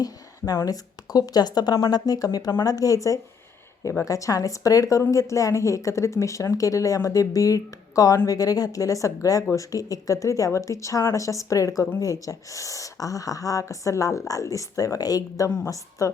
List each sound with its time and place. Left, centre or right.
0.6 s a woman's voice: left